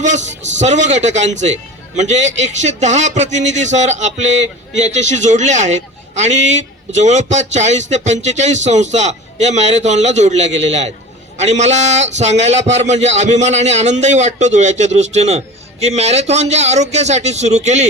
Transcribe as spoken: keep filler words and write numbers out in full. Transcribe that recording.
सर्व घटकांचे म्हणजे एकशे दहा प्रतिनिधी सर आपले याच्याशी जोडले आहेत आणि जवळपास चाळीस ते पंचेचाळीस संस्था या मॅरेथॉनला जोडल्या गेलेल्या आहेत. आणि मला सांगायला फार म्हणजे अभिमान आणि आनंदही वाटतो धुळ्याच्या दृष्टीनं की मॅरेथॉन ज्या आरोग्यासाठी सुरू केली.